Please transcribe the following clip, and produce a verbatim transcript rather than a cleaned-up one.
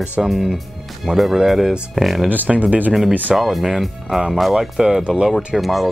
Or some whatever that is. And I just think that these are gonna be solid, man. Um, I like the, the lower tier models.